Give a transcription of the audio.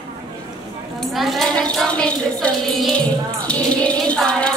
சந்தனத்தோம் என்று சொல்லியே.